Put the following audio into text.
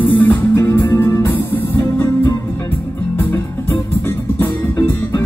(no speech)